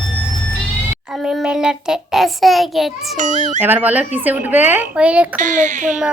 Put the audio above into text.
আমি মেলাতে এসে গেছি। এবার বলো কিসে উঠবে? ওই রকম মিকি।